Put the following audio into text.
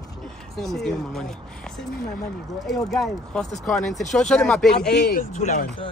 This nigga must give me my money. Send me my money, bro. Hey, yo, guys. Fastest car in show them my baby. Hey, Tula.